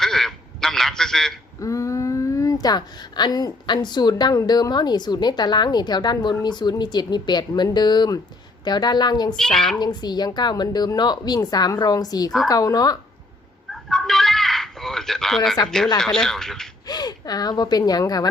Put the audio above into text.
คือน้ำหนักซื่อ จ้ะ อันสูตรดั้งเดิมเฮานี่ สูตรในตารางนี่ แถวด้านบนมี 0 มี 7 มี 8 เหมือนเดิม แถวด้านล่างยัง 3 ยัง 4 ยัง 9 เหมือนเดิมเนาะ วิ่ง 3 รอง 4 คือเก่าเนาะ โอ้ย โทรศัพท์หนูล่ะคะนะ อ้าว บ่เป็นหยังค่ะ